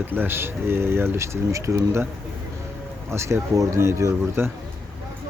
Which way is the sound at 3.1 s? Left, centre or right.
Right.